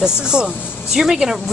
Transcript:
That's cool. So you're making a